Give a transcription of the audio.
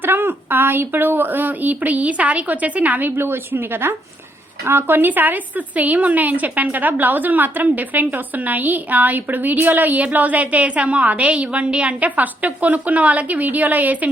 మాత్రం ఇప్పుడు ఈ శారీకి వచ్చేసి నావీ బ్లూ వచ్చింది కదా. కొన్ని శారీస్ సేమ్ ఉన్నాయని చెప్పాను కదా, బ్లౌజులు మాత్రం డిఫరెంట్ వస్తున్నాయి. ఇప్పుడు వీడియోలో ఏ బ్లౌజ్ అయితే వేసామో అదే ఇవ్వండి అంటే ఫస్ట్ కొనుక్కున్న వాళ్ళకి వీడియోలో వేసిన.